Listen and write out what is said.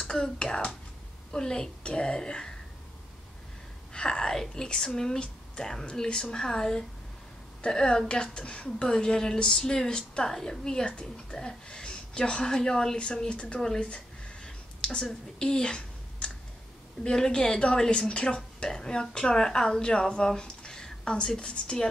Skugga och lägger här, liksom i mitten, liksom här där ögat börjar eller slutar, jag vet inte. Jag har liksom jättedåligt, alltså i biologi då har vi liksom kroppen och jag klarar aldrig av vad ansiktets del.